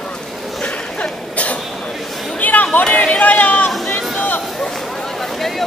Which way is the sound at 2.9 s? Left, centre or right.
Left.